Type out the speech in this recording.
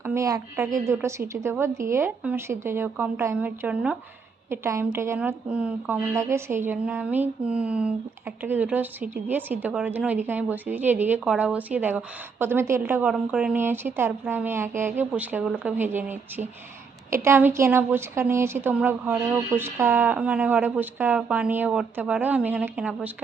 আমি একটা কি দুটো সিটি দেবো, দিয়ে আমার সিদ্ধ হয়ে যাবে। কম টাইমের জন্য, যে টাইমটা যেন কম লাগে, সেই জন্য আমি একটা কি দুটো সিটি দিয়ে সিদ্ধ করার জন্য ওইদিকে আমি বসিয়ে দিয়েছি। এদিকে কড়া বসিয়ে দেখো, প্রথমে তেলটা গরম করে নিয়েছি, তারপরে আমি একে একে ফুচকাগুলোকে ভেজে নিচ্ছি। এটা আমি কেনা ফুচকা নিয়েছি, তোমরা ঘরেও ফুচকা মানে ঘরে ফুচকা বানিয়ে করতে পারো। আমি এখানে কেনা ফুচকা।